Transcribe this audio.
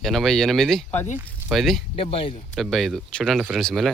88 10 10 75. 75. చూడండి ఫ్రెండ్స్, మళ్ళీ.